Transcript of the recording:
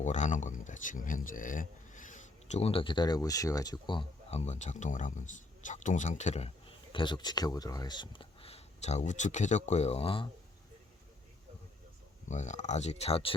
하는 겁니다. 지금 현재 조금 더 기다려 보셔 가지고 한번 작동 상태를 계속 지켜보도록 하겠습니다. 자, 우측 켜졌고요. 뭐 아직 좌측.